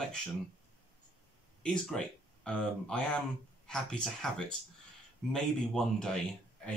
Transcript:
Collection is great. I am happy to have it. Maybe one day.